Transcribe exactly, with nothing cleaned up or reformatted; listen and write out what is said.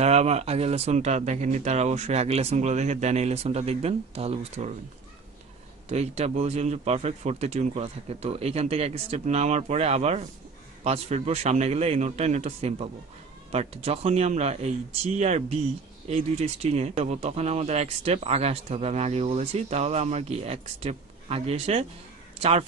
যারা আমার আগের লেসনটা দেখেননি তারা অবশ্যই আগের লেসনগুলো দেখে দেন এই লেসনটা দেখবেন, তাহলে বুঝতে পারবেন। তো এইটা বলেছিলাম যে পারফেক্ট ফোর্থে টিউন করা থাকে। তো এইখান থেকে এক স্টেপ নামার পরে আবার পাঁচ ফ্রেটবোর্ড সামনে গেলে এই নোটটা এই নোটটা সেম পাবো। বাট যখনই আমরা এই জি আর বি এই দুইটা স্ট্রিংয়ে যাবো তখন আমাদের এক স্টেপ আগে আসতে হবে, আমি আগে বলেছি। তাহলে আমরা কি এক স্টেপ আগে এসে চার।